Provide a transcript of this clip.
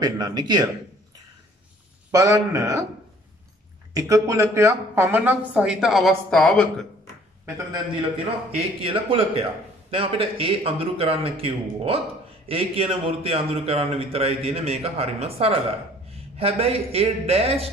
පෙන්වන්නේ කියලා. බලන්න, එක කුලකයක් පමණක් සහිත අවස්ථාවක මෙතන දැන් දීලා තියෙනවා A කියලා කුලකයක්. දැන් අපිට A අඳුරු කරන්න කිව්වොත් A කියන වෘත්තය අඳුරු කරන්න විතරයි තියෙන්නේ. මේක හරිම සරලයි. හැබැයි A dash.